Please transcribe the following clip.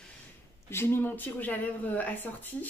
J'ai mis mon petit rouge à lèvres assorti.